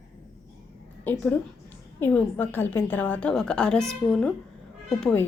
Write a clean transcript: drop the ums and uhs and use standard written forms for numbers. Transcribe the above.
ఇప్పుడు ఇవి కలిపిన తర్వాత ఒక అర స్పూను ఉప్పు.